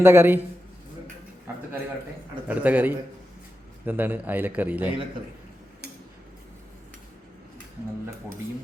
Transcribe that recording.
എന്താ കറി? അടുത്ത കറി വരട്ടെ. അടുത്ത കറി ഇതെന്താണ്? അയലക്കറി അല്ലേ? അയലക്കറി. നല്ല പൊടിയും.